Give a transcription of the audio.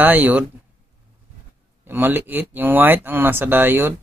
Diode. Yung maliit, yung white ang nasa diode.